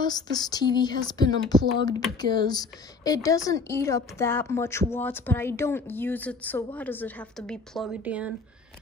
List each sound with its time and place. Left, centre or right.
0.0 s a woman's voice: centre